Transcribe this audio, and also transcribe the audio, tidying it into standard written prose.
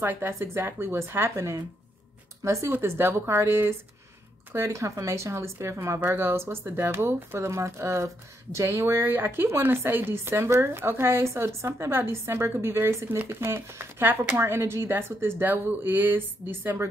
Like that's exactly what's happening. Let's see what this devil card is. Clarity, confirmation, Holy Spirit for my Virgos. What's the devil for the month of January? I keep wanting to say December, okay? So something about December could be very significant. Capricorn energy, that's what this devil is. December.